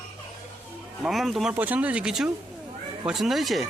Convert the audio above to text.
মামাম, তোমার পছন্দ হয়েছে কিছু? পছন্দ হয়েছে?